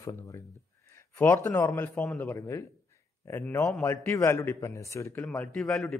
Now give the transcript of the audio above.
എന്ന് പറയുന്നത്. Fourth normal form എന്ന് പറയുന്നത് no multi value dependency. ഒരിക്കലും മൾട്ടി വാല്യൂ.